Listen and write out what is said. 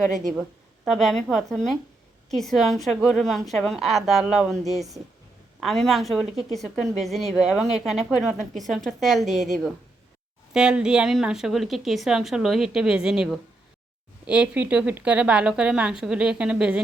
করে দিব। তবে আমি প্রথমে কিছু অংশ গরুর মাংস এবং আদা লবণ দিয়েছি। আমি মাংসগুলিকে কিছুক্ষণ ভেজে নিব এবং এখানে পরিমাণ কিছু অংশ তেল দিয়ে দিব। তেল দিয়ে আমি মাংসগুলিকে কিছু অংশ লো হিটে ভেজে নিব। এই ফিট ও ফিট করে ভালো করে মাংসগুলি এখানে ভেজে।